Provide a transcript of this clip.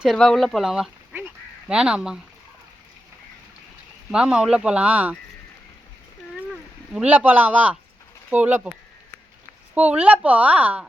சரி வா, உள்ளே போகலாம் வா. வேணாம்மா, வாம்மா உள்ளே போகலாம். உள்ளே போகலாம் வா. போ உள்ளே போ, போ உள்ளே போ.